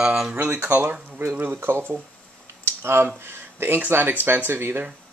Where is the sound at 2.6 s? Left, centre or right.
Right.